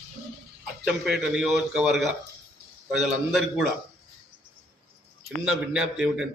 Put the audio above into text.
అచ్చంపేట నియోజకవర్గ ప్రజలందరికీ కూడా చిన్న విజ్ఞప్తి ఏమిటంటే.